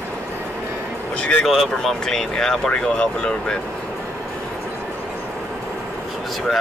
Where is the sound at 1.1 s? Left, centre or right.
Left.